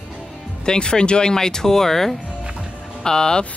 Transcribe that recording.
Thanks for enjoying my tour of